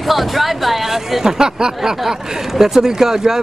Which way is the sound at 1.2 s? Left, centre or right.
Right.